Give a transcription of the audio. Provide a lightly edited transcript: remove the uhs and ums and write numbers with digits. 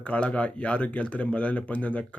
ಕಾಳಗ ಯಾರು ಗೆಲ್ತಾರೆ ಮೊದಲನೇ ಪಂದ್ಯದ.